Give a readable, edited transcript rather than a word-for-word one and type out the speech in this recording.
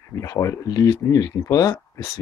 Vi har liten innvirkning på det hvis.